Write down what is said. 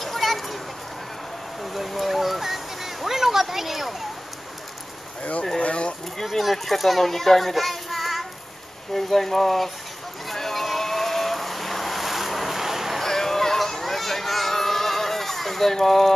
俺のがってねえよ。右指抜き方の2回目です。おはようございます。おはようございます。